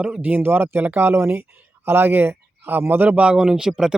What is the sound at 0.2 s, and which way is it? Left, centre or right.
Speech, right.